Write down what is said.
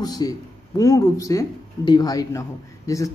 पूर्ण रूप से डिवाइड ना हो। जैसे।